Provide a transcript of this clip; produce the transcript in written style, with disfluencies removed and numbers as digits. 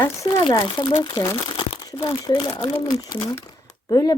Sırada ise bakın şuradan şöyle alalım şunu. Böyle.